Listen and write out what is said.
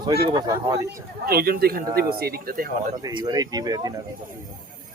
ওইদিকে বসো, হাওয়া দিচ্ছে। ওই জন্য তো এখানটাতেই বসি, এদিকটাতে হাওয়াটা। এইবারেই দিবে দিন।